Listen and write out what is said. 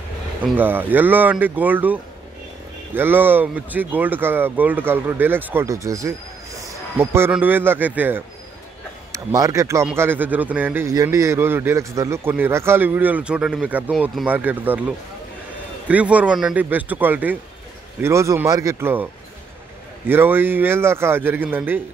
ఇంకా ఎల్లో అండి, gold yellow మిర్చి gold colour deluxe quality వచ్చేసి 32,000 దాకా అయితే మార్కెట్లో అమ్మకాలు అయితే జరుగుతున్నాయండి. ఇవన్నీ ఈరోజు డీలక్స్ ధరలు. కొన్ని రకాల వీడియోలు చూడండి, మీకు అర్థమవుతుంది మార్కెట్ ధరలు. 341 అండి, బెస్ట్ క్వాలిటీ. ఈరోజు మార్కెట్లో 20,000 దాకా జరిగిందండి.